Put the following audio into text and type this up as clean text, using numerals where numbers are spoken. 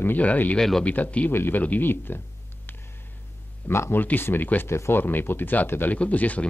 Migliorare il livello abitativo e il livello di vita. Ma moltissime di queste forme ipotizzate da Le Corbusier sono